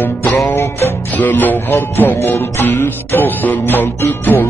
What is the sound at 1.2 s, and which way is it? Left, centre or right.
Music, left.